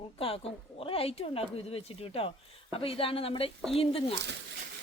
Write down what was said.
മുറുക്കാക്കും, കുറേ ഐറ്റം ഉണ്ടാക്കും ഇത് വെച്ചിട്ട് കേട്ടോ. അപ്പോൾ ഇതാണ് നമ്മുടെ ഈന്തുങ്ങ.